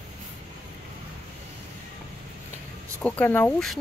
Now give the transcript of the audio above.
Сколько наушников.